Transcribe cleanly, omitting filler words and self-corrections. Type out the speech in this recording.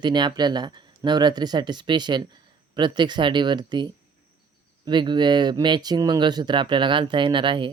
तिने आपल्याला नवरात्रीसाठी स्पेशल प्रत्येक साडीवरती वेगवेगळे मॅचिंग मंगळसूत्र आपल्याला घालता येणार आहे.